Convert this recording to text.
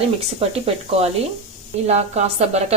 Mixie పట్టి పెట్టుకోవాలి. ఇలా కాస్త బరక.